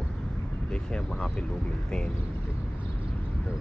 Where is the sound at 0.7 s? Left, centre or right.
Left.